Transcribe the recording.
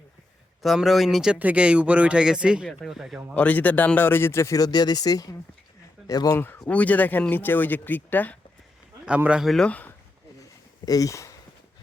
তো আমরা ওই নিচের থেকে এই উপরে উঠে গেছি। অরিজিতের ডান্ডা অরিজিৎরে ফেরত দিয়ে দিছি। এবং ওই যে দেখেন নিচে ওই যে ক্রিকটা, আমরা হইলো এই।